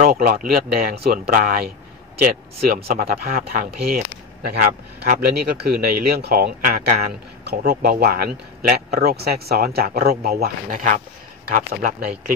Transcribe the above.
โรคหลอดเลือดแดงส่วนปลาย 7. เสื่อมสมรรถภาพทางเพศนะครับครับและนี่ก็คือในเรื่องของอาการของโรคเบาหวานและโรคแทรกซ้อนจากโรคเบาหวานนะครับครับสำหรับในคลิป